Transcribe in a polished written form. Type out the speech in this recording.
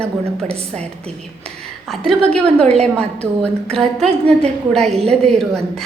ಗುಣಪಡಿಸ್ತಾ ಇರ್ತೀವಿ. ಅದ್ರ ಬಗ್ಗೆ ಒಂದು ಒಳ್ಳೆಯ ಮಾತು, ಒಂದು ಕೃತಜ್ಞತೆ ಕೂಡ ಇಲ್ಲದೇ ಇರುವಂಥ.